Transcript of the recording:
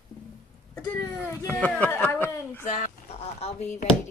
I did it! Yeah, I win! I'll be ready to.